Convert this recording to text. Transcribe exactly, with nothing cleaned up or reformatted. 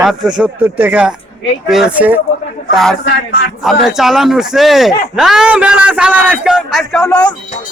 মাত্র সত্তর টাকা পেয়েছে। তার আপনার চালান উঠছে? না, মেলা চালান আজকে, আজকে হলো।